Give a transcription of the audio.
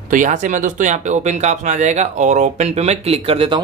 तो यहाँ से मैं दोस्तों यहाँ पे ओपन का ऑप्शन आ जाएगा और ओपन पे मैं क्लिक कर देता हूँ।